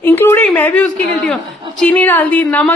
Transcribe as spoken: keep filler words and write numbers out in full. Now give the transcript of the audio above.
Including मैं भी उसकी गिल्टी हूँ। चीनी डाल दी, नमक।